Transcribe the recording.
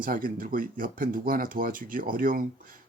힘들고 옆에 누구 하나 도와주기 어려운.